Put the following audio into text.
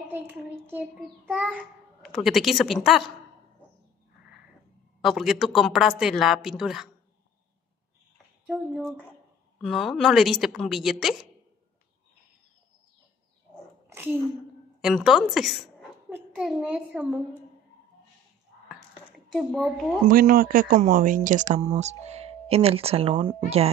Porque te quiso pintar. O porque tú compraste la pintura. Yo no. ¿No? ¿No le diste un billete? Sí. Entonces. No tenés amor. Este bobo. Bueno, acá como ven ya estamos en el salón, ya.